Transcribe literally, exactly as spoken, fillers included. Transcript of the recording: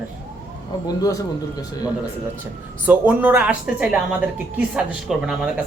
আমার বন্ধু আছে, বন্ধুর কাছে। বন্ধুর কাছে যাচ্ছেন। সো অন্যরা আসতে চাইলে আমাদেরকে কি সাজেস্ট করবেন আমাদের কাছে?